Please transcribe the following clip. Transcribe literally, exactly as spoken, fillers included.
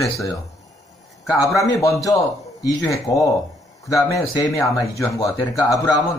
했어요. 그러니까 아브라함이 먼저 이주했고 그 다음에 셈이 아마 이주한 것 같아요. 그러니까 아브라함은.